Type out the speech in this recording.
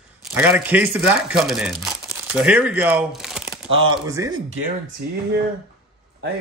I got a case of that coming in. So here we go. Was anything guaranteed here? I